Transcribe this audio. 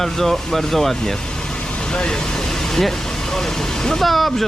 Bardzo, bardzo ładnie. Nie. No dobrze.